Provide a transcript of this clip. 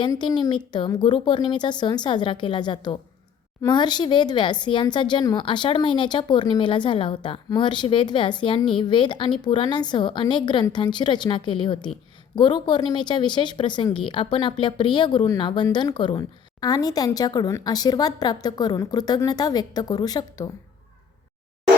जयंतीनिमित्त गुरुपौर्णिमेचा सण साजरा केला जातो. महर्षी वेदव्यास यांचा जन्म आषाढ महिन्याच्या पौर्णिमेला झाला होता. महर्षी वेदव्यास यांनी वेद आणि पुराणांसह अनेक ग्रंथांची रचना केली होती. गुरुपौर्णिमेच्या विशेष प्रसंगी आपण आपल्या प्रिय गुरूंना वंदन करून आणि त्यांच्याकडून आशीर्वाद प्राप्त करून कृतज्ञता व्यक्त करू शकतो.